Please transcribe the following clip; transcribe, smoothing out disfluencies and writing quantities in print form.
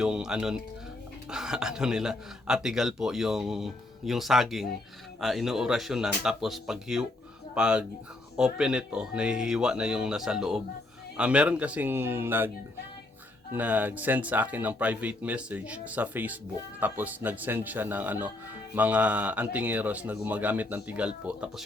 Yung ano nila, atigal po yung saging, inuorasyonan, tapos pag open ito, nahihiwa na yung nasa loob. Meron kasing nag-send sa akin ng private message sa Facebook, tapos nag-send siya ng ano, mga antingeros na gumagamit ng tigal po, tapos.